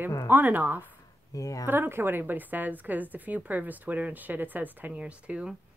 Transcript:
On and off. Yeah. But I don't care what anybody says, because if you perv his Twitter and shit, it says 10 years too.